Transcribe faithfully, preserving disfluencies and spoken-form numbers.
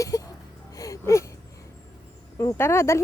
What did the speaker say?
Tara, dalhin.